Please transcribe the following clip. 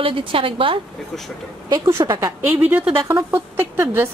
বলে দিচ্ছি আরেকবার, 2100 টাকা। 2100 টাকা। এই ভিডিওতে দেখানো প্রত্যেকটা ড্রেস।